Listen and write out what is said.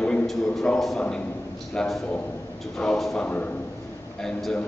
Going to a crowdfunding platform, to Crowdfunder. And